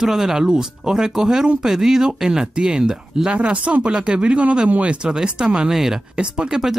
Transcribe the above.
De la luz o recoger un pedido en la tienda. La razón por la que Virgo no demuestra de esta manera es porque